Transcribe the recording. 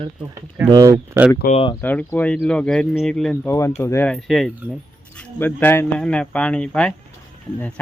બહુ તડકો તડકો એટલો, ગરમી એટલે ને પવન તો જરાય છે જ નહીં. બધાને પાણી પાય અને.